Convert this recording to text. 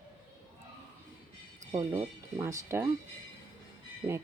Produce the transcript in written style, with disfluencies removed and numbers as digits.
হলুদ মাছটা।